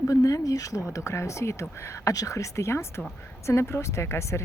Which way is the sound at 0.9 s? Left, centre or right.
Left.